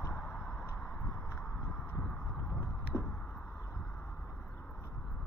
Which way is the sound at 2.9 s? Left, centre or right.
Centre.